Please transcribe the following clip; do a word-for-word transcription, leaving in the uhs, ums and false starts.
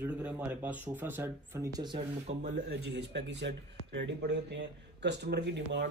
करें, हमारे पास sofa set, furniture set, मुकम्मल जहेज package set ready पड़े होते हैं। कस्टमर की डिमांड।